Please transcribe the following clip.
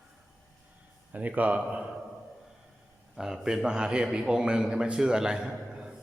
อันนี้ก็ เป็นมหาเทพอีกองค์หนึ่งใช่ไหมชื่ออะไรฮะ?